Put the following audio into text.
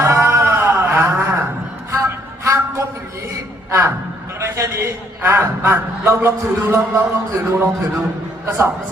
ห้ามก้มอย่างนี้ มันได้แค่นี้ มาลองถือดูลองถือดูลองถือดูกระสอบกระส